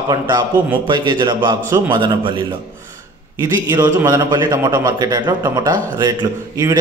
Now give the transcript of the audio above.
And top 30 కేజీల box మదనపల్లిలో. ఇది ఈరోజు మదనపల్లి టమోటా మార్కెట్ యార్డ్లో టమోటా రేట్లు. ఈ వీడియో.